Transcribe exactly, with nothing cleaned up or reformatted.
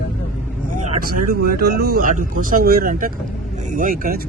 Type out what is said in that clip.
అటు సైడ్ పోయేటోళ్ళు అటు కొస పోయారు అంటే ఇగో ఇక్కడ నుంచి.